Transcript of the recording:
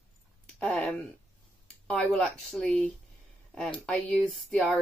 I will actually, I use the